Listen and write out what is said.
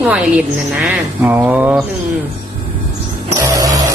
น้อยเล่นน่ะนะ อ๋อ หนึ่ง